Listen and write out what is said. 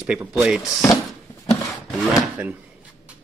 Paper plates, nothing.